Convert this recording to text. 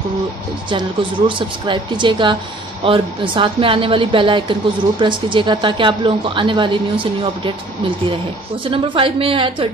Channel को ज़रूर subscribe कीजिएगा और साथ में आने वाली बेल आइकन को ज़रूर प्रेस कीजिएगा ताकि आप लोगों को आने वाली न्यू से न्यू अपडेट मिलती रहे। क्वेश्चन नंबर 5 में है।